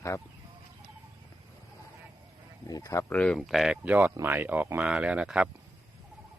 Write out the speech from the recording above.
ครับ นี่ครับเริ่มแตกยอดใหม่ออกมาแล้วนะครับ